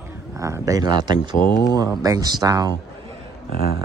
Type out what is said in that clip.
Đây là thành phố Bankstown.